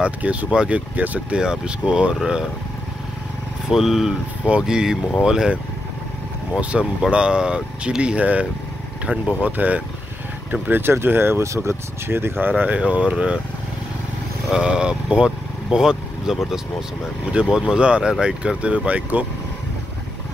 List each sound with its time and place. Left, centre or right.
0.0 s speech: right
1.4 s speech: centre
3.7 s speech: centre
4.5 s speech: centre
6.7 s speech: centre; by 11.4 s right
11.4 s speech: right
12.1 s speech: right
12.7 s speech: centre
14.5 s speech: centre